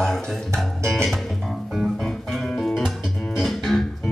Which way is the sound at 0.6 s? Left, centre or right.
Centre.